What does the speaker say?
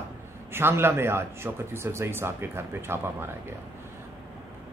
शांगला में आज शौकत यूसुफज़ई साहब के घर पे छापा मारा गया।